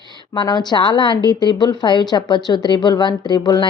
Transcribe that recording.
మనం చాలా అండి 555 చెప్పొచ్చు, 111, 999.